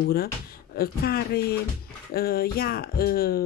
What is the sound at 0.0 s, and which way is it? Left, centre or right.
Speech, left.